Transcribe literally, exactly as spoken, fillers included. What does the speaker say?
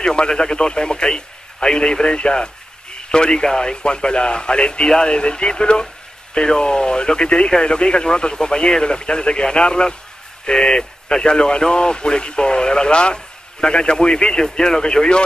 Más allá que todos sabemos que hay, hay una diferencia histórica en cuanto a la, a la entidad del título, pero lo que te dije, lo que dije hace un rato a sus compañeros, las finales hay que ganarlas. Eh, Nacional lo ganó, fue un equipo de verdad, una cancha muy difícil, vieron lo que llovió.